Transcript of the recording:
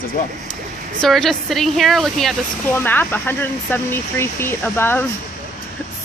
As well. So we're just sitting here looking at this cool map, 173 feet above.